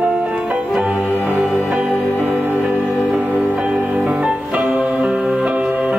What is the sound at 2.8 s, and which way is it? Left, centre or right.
Music, centre.